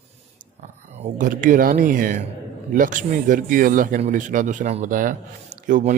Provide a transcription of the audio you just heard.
वो घर की रानी है, लक्ष्मी घर की। अल्लाह के नबी सल्लल्लाहु अलैहि वसल्लम बताया कि वो।